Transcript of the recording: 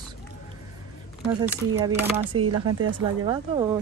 No sé si había más y la gente ya se la ha llevado o